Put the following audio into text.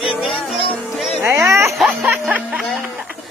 Ayan.